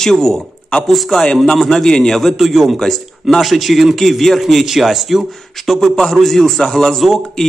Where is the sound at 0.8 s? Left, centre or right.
Centre.